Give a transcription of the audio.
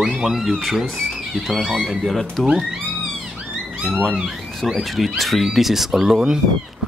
One uterus, uterine horn, and the other two in one. So actually three. This is alone.